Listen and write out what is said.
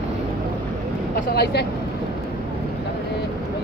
That's what I said.